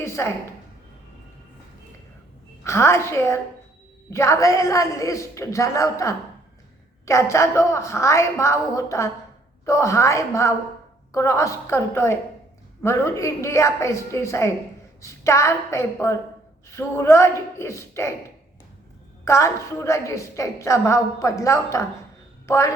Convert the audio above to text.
Pesticide हा share ज्या वेळेला लिस्ट झाला होता, त्याचा जो हाय भाव होता तो हाय भाव क्रॉस करतोय, म्हणून India pesticide, star paper, Suraj estate. काल सूरज इस्टेटचा भाव पडला होता, पण.